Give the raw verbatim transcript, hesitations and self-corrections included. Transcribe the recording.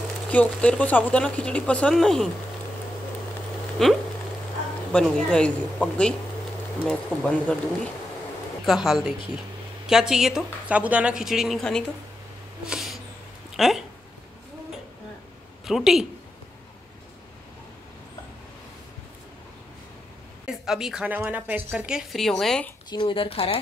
क्यों तेरे को साबूदाना खिचड़ी पसंद नहीं? हम्म बन गई गाइस, पक गई। मैं इसको बंद कर दूंगी। का हाल देखिए। क्या चाहिए तो? साबूदाना खिचड़ी नहीं खानी तो? है फ्रूटी। अभी खाना वाना पैक करके फ्री हो गए। चीनू इधर खा रहा है।